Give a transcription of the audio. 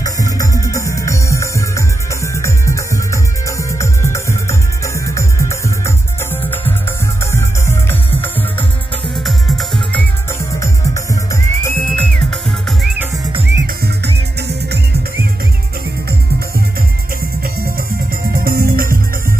(no speech)